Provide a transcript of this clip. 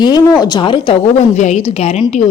ಏನು ಜಾರಿ ತಗೊಬಂದ್ವಿ 5 ಗ್ಯಾರಂಟಿ.